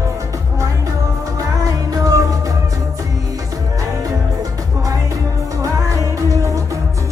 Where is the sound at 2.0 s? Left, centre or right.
Right.